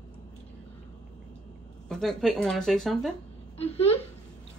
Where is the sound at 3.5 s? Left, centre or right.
Centre.